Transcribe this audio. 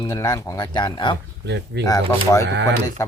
เงินล้านของอาจารย์เอ้า เลขวิ่ง ก็ขอให้ทุกคนได้สัม